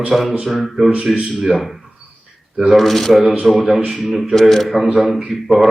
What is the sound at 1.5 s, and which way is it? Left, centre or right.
Speech, centre.